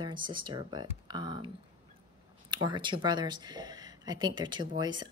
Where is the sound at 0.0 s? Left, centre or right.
Centre.